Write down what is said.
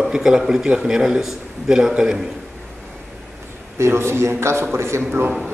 Aplica las políticas generales de la academia. Pero si en caso, por ejemplo,